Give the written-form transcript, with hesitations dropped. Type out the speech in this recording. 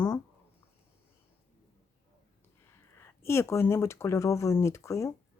І якою-небудь кольоровою ниткою.